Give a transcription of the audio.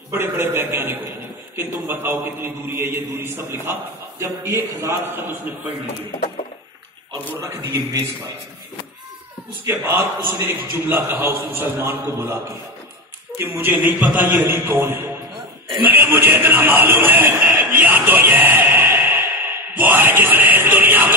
बड़े बड़े वैज्ञानिकों को कि तुम बताओ कितनी दूरी है, ये दूरी सब लिखा। जब 1000 खत उसने पढ़ लिए और वो रख दिए मेज पर, उसके बाद उसने एक जुमला कहा उस मुसलमान को बुला के कि मुझे नहीं पता ये अली कौन है, मगर मुझे इतना मालूम है या तो ये वो है जिसने इस दुनिया को।